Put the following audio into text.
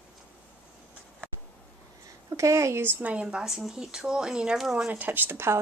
Okay, I used my embossing heat tool, and you never want to touch the powder.